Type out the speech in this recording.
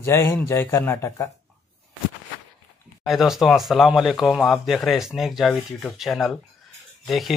जय हिंद, जय कर्नाटका। हाय दोस्तों, अस्सलाम वालेकुम। आप देख रहे हैं snake Javed YouTube channel. देखिए।